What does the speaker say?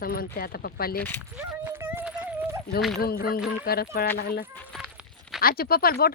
म्हणते आता पप्पाले धूम धूम धूम धूम करत पळायला लागलं. आजचे पप्पाला बोट.